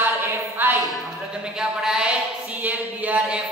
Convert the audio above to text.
हम लोगों ने क्या पढ़ा है? ClBrFi।